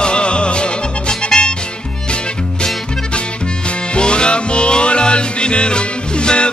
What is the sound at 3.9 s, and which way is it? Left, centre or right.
Music, left.